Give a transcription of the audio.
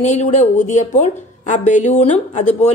യിലൂടെ ഊതിയപ്പോൾ ആ ബലൂണും അതുപോലെ.